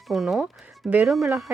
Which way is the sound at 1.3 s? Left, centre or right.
Right.